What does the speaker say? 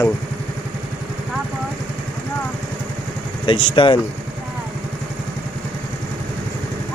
Tapos, ano? Side stand. Yan.